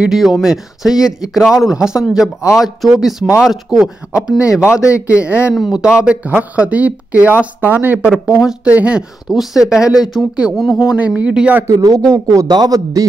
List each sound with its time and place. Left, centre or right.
0.1 s a man's voice: centre
9.3 s speech: centre
10.9 s a man's voice: centre
11.6 s a man's voice: right